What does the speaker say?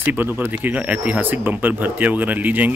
पदों पर देखिएगा ऐतिहासिक बम्पर भर्तियां वगैरह ली जाएंगी।